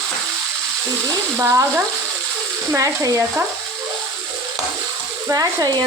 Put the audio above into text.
ఇది బాగా స్మాష్ అయ్యాక, స్మాష్ అయ్యే.